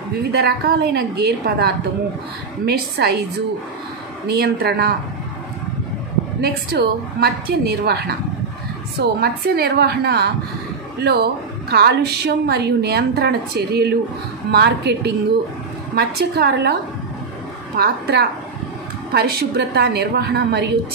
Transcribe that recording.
వివిధ రకాలైన గేర్ పదార్థము, మెష్ సైజు నియంత్రణ. నెక్స్ట్ మత్స్య నిర్వహణ. సో మత్స్య నిర్వహణలో కాలుష్యం మరియు నియంత్రణ చర్యలు, మార్కెటింగు, మత్స్యకారుల పాత్ర, పరిశుభ్రత నిర్వహణ మరియు.